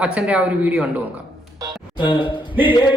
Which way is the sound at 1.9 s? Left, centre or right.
Centre.